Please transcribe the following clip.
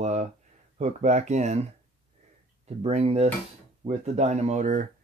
Hook back in to bring this with the dynamotor